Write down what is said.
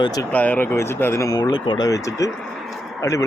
വെച്ച് ടയറൊക്കെ വെച്ചിട്ട് അതിന് മുകളിൽ കുട വെച്ചിട്ട് അടിപൊളി.